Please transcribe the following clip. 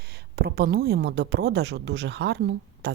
Пропонуємо до продажу дуже гарну та